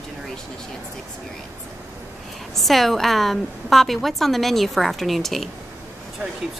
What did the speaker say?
Generation a chance to experience it. So, Bobby, what's on the menu for afternoon tea? I try to keep